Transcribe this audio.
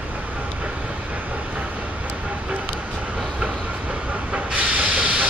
(no speech)